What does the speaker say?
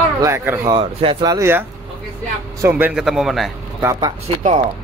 Leker hor. Sehat selalu ya. Oke, siap. Somben ketemu meneh. Bapak Sito.